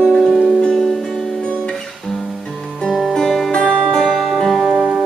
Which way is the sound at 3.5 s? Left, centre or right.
Left.